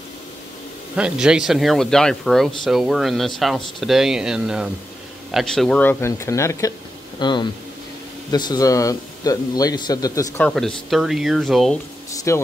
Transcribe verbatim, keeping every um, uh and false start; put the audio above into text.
Hi, Jason here with Dipro. So we're in this house today, and um, actually we're up in Connecticut. Um, this is a, the lady said that this carpet is thirty years old, still